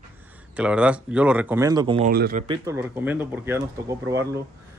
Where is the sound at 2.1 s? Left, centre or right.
Right.